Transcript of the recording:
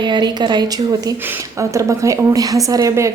तयारी करायची होती. तर बघा, एवढ्या साऱ्या बॅग.